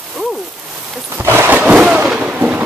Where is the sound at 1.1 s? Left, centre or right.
Right.